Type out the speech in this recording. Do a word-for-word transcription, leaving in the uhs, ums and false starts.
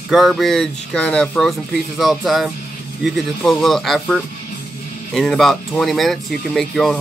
garbage kind of frozen pizzas all the time. You could just put a little effort, and in about twenty minutes, you can make your own.